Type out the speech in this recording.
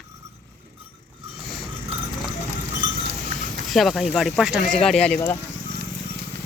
ह्या बघा, ही गाडी पाष्टानाची गाडी आली बघा.